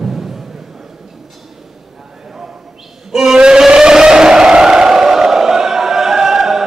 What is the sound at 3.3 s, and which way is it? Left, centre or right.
Vehicle, right.